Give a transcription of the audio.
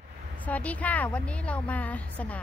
สวัสดีค่ะ วันนี้เรามาสนาม